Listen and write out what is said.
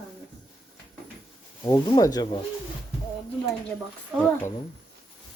Oldu mu acaba? Oldu bence, baksana. Bakalım.